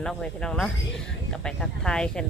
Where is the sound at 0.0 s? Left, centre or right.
Centre.